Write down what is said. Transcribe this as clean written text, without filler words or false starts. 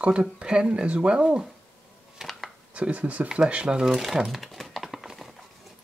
Got a pen as well. So is this a flashlight or a pen?